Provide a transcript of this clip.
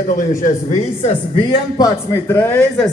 Piedalījušies visas 11 reizes.